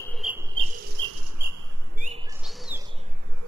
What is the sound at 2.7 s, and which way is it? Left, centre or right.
Bird, centre.